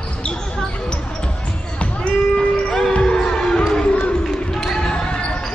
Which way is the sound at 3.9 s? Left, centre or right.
Left.